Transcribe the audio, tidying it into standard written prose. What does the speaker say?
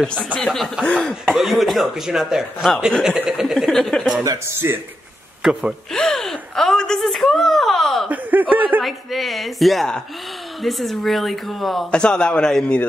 Well, you wouldn't know because you're not there. Oh. Oh, that's sick. Go for it. Oh, this is cool. Oh, I like this. Yeah. This is really cool. I saw that one, I immediately